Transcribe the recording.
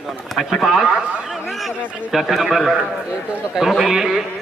अच्छी पास Jersey number 2 के लिए।